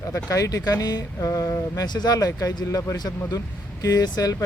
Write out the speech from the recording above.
आता काही ठिकाणी मेसेज आला आहे काही जिल्हा परिषदमधून की सेल्फ.